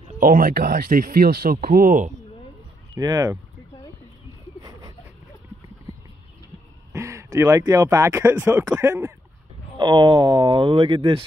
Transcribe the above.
Oh my gosh, they feel so cool. Yeah. Do you like the alpacas, Oaklyn? Oh, look at this